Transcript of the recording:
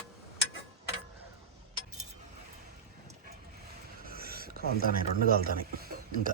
కాలుతాయి, రెండు కాలుతాయి ఇంకా.